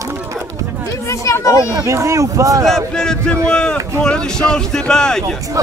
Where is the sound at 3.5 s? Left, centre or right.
Centre.